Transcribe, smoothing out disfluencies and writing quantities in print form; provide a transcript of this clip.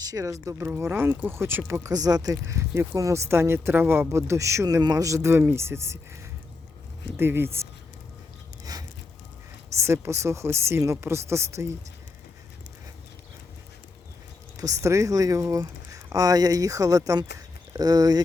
Ще раз доброго ранку. Хочу показати, в якому стані трава, бо дощу нема вже 2 місяці. Дивіться. Все посохло, сіно просто стоїть. Постригли його. А я їхала там.